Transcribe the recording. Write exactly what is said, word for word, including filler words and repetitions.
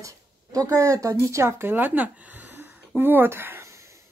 Только это, не чавкай, ладно? Вот.